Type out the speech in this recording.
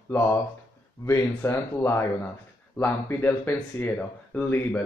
Lost, Vincent Lionheart, Lampi del pensiero, Liberi.